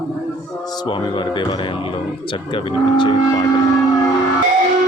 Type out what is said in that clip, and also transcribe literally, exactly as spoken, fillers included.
స్వామివారి దేవాలయంలో చక్కగా వినిపించే పాటలు.